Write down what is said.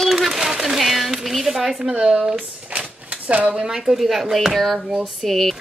Don't have pots and pans. We need to buy some of those. So we might go do that later. We'll see.